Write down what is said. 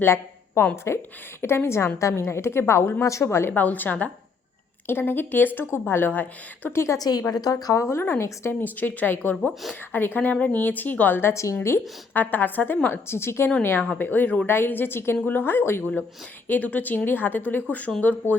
Black pomfret, এটা আমি জানতামই না। এটাকে বাউল মাছও বলে, বাউল চাঁদা। এটা নাকি টেস্টও খুব ভালো হয়। তো ঠিক আছে, এইবারে তো আর খাওয়া হলো না, নেক্সট টাইম নিশ্চয়ই ট্রাই করব। আর এখানে আমরা নিয়েছি গলদা চিংড়ি, আর তার সাথে চিকেনও নেওয়া হবে, ওই রোডাইল যে চিকেনগুলো হয় ওইগুলো। এই দুটো চিংড়ি হাতে তুলে খুব সুন্দর পোজ।